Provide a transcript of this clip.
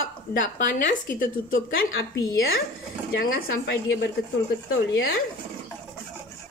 Dah panas, kita tutupkan api ya. Jangan sampai dia berketul-ketul ya.